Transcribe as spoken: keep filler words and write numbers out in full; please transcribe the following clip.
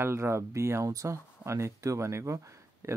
र B आउँछ, अनि त्यो भनेको।